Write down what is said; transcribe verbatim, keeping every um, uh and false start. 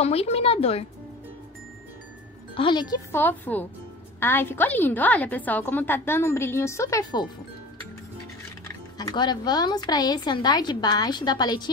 Como iluminador. Olha que fofo! Ai, ficou lindo! Olha, pessoal, como tá dando um brilhinho super fofo. Agora vamos pra esse andar de baixo da paletinha.